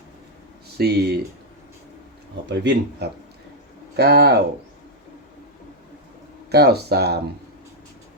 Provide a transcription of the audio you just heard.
4เอาไปวิ่นครับ 9 9 3